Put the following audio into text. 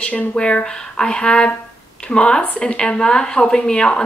Where I have Tomas and Emma helping me out on